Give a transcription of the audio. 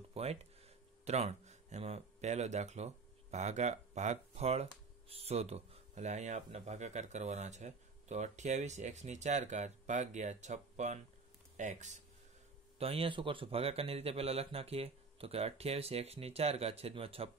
0.3. એમાં પહેલો દાખલો, ભાગફળ શોધો. એટલે અહીંયા આપણે ભાગાકાર કરવાના છે. તો 28 એક્સની 4 ઘાત ભાગ્યા 56 એક્સ. તો અહીંયા શું કરશું? ભાગાકારની રીતે પહેલાં લખી નાખીએ. તો કે 28 એક્સની 4 ઘાત છેદમાં